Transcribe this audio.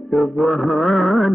सुबहान।